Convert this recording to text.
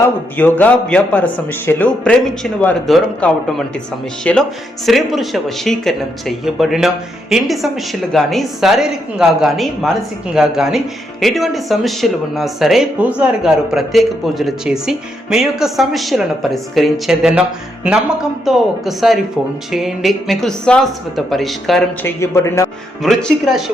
ఉద్యోగ, వ్యాపార సమస్యలు, ప్రేమించిన వారు దూరం కావటం వంటి సమస్యలు స్త్రీ పురుష వశీకరణం చేయబడిన. ఇంటి సమస్యలు కానీ, శారీరకంగా కానీ, మానసికంగా కానీ ఎటువంటి సమస్యలు ఉన్నా సరే పూజారి గారు ప్రత్యేక పూజలు చేసి మీ యొక్క సమస్యలను పరిష్కరించేదన్న నమ్మకంతో ఒక్కసారి ఫోన్ చేయండి. మీకు శాశ్వత పరిష్కారం చేయబడిన. వృశ్చిక రాశి.